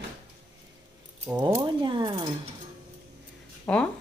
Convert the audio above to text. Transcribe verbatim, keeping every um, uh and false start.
Olha! Ó.